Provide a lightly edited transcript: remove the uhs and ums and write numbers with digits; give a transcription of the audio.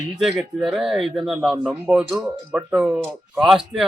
ಈಜಾಗಿ ಎತ್ತಿದ್ದಾರೆ. ಇದನ್ನ ನಾವು ನಂಬೋದು, ಬಟ್ ಕಾಸ್ಟ್ಲಿ.